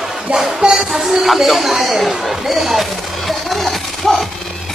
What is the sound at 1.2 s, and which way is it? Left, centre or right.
Chatter, centre.